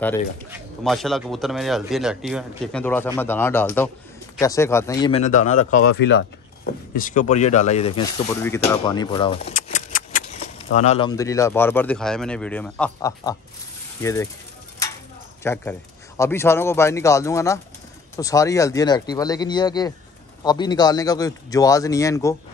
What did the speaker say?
रहेगा। तो माशाल्लाह कबूतर मेरे healthy and active हैं। देखें थोड़ा सा मैं दाना डालता हूँ कैसे खाते हैं। ये मैंने दाना रखा हुआ फ़िलहाल, इसके ऊपर ये डाला, ये देखें इसके ऊपर भी कितना पानी पड़ा हुआ है। दाना अल्हम्दुलिल्लाह बार बार दिखाया मैंने वीडियो में। आ, आ, आ, ये देखें चेक करें। अभी सारों को बाहर निकाल दूंगा ना तो सारी healthy and active है, लेकिन यह है कि अभी निकालने का कोई जवाज़ नहीं है इनको।